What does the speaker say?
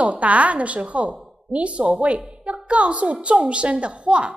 有答案的时候，你所谓要告诉众生的话。